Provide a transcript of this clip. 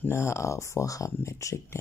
Now for her matric.